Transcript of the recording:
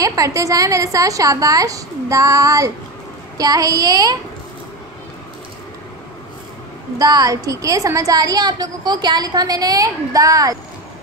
पढ़ते जाएं मेरे साथ, शाबाश। दाल, क्या है ये? दाल, ठीक है। समझ आ रही है आप लोगों को क्या लिखा मैंने? दाल।